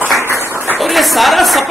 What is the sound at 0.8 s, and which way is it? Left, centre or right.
Speech, centre.